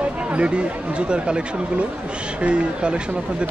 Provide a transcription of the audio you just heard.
Lady জুতার কালেকশনগুলো, সেই কালেকশন আপনাদের।